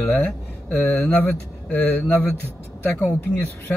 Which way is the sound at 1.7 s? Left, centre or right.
Left.